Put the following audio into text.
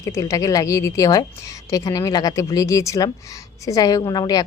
তেলটাকে লাগিয়ে দিতে হয়। তো এখানে আমি লাগাতে ভুলে গিয়েছিলাম। সে যাই হোক, মোটামুটি।